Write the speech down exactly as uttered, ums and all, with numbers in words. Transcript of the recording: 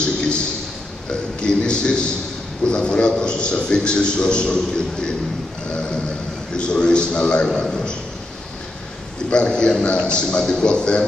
Μουσικής κίνησης, που θα αφορά τόσο τις αφίξεις όσο και την ε, ροή συναλλάγματος. Υπάρχει ένα σημαντικό θέμα.